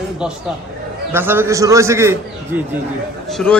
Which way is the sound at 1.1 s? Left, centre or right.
Centre.